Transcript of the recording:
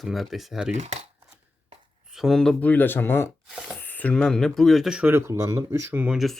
Neredeyse her gün. Sonunda bu ilaç ama sürmemle. Bu ilacı da şöyle kullandım. 3 gün boyunca.